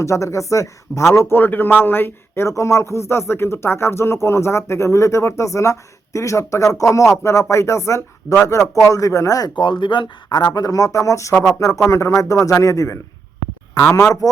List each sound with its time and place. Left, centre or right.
0.0 s speech: left
9.6 s speech: left
10.2 s speech: left